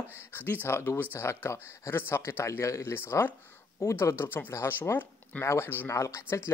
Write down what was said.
خديتها دوزتها هكا، هرستها قطع اللي صغار وضربتهم في الهاشوار مع واحد جوج معالق حتى.